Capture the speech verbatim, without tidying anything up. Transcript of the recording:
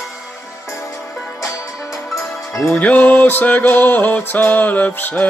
Uniosę go ocalę.